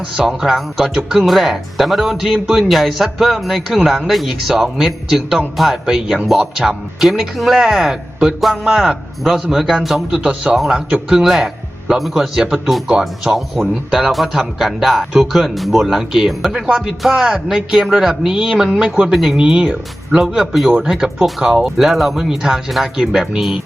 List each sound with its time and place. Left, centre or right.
0.2 s a man's voice: centre
19.4 s a man's voice: centre